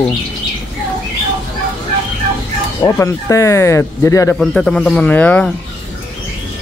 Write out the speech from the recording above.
Oh, pentet. Jadi ada pentet teman-teman ya.